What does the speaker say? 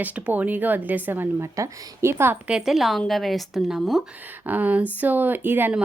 Just పోనీగా వదిలేసామన్నమాట. ఈ పాపకైతే లాంగ్గా వేస్తున్నాము. So ఇదనమాట.